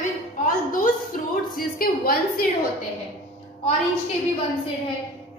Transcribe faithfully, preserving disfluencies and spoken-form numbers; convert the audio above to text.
All those fruits जिसके one seed होते हैं, ऑरेंज के भी वन सीड है।